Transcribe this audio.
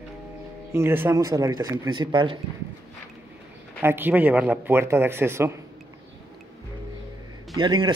Ingresamos a la habitación principal. Aquí va a llevar la puerta de acceso. Y al ingresar